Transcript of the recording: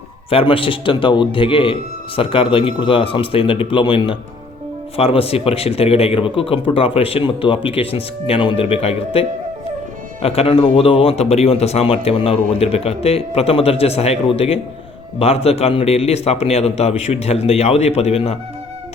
Pharmacist ಅಂತ ಹುದ್ದೆಗೆ ಸರ್ಕಾರದ ಅಂಗೀಕೃತ ಸಂಸ್ಥೆಯಿಂದ diploma in pharmacy ಪರೀಕ್ಷೆಯಲ್ಲಿ ತೇರ್ಗಡೆ ಆಗಿರಬೇಕು. ಕಂಪ್ಯೂಟರ್ ಆಪರೇಷನ್ ಮತ್ತು ಅಪ್ಲಿಕೇಶನ್ಸ್ ಜ್ಞಾನ ಹೊಂದಿರಬೇಕಾಗಿರುತ್ತೆ. ಕನ್ನಡ ಓದುವಂಥ, ಬರೆಯುವಂಥ ಸಾಮರ್ಥ್ಯವನ್ನು ಅವರು ಹೊಂದಿರಬೇಕಾಗುತ್ತೆ. ಪ್ರಥಮ ದರ್ಜೆ ಸಹಾಯಕರ ಹುದ್ದೆಗೆ ಭಾರತದ ಕಾನೂನಡಿಯಲ್ಲಿ ಸ್ಥಾಪನೆಯಾದಂಥ ವಿಶ್ವವಿದ್ಯಾಲಯದಿಂದ ಯಾವುದೇ ಪದವಿಯನ್ನು.